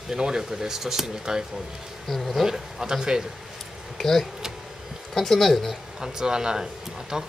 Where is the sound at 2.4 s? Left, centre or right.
Centre.